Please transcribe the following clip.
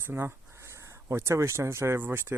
Ось ця вишня вже, вибачте,